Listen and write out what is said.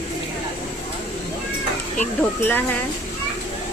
एक ढोकला है।